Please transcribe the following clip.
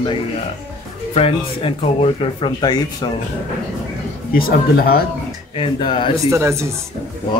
My friends and co-worker from Taif. So he's Abdulahad and Mr. Aziz.